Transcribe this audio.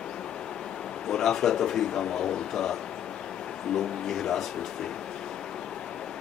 और अफरा तफरी का माहौल था, लोगों की हरासमेंट थे।